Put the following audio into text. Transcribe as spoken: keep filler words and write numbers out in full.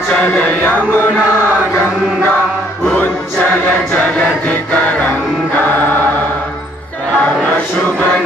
चल यमुना गंगा उच्चल जलधि तरंगा। तव शुभ।